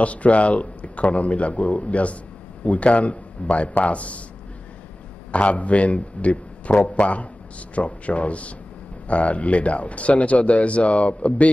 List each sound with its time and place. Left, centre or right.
0.0 s a man's voice: left
5.3 s speech: left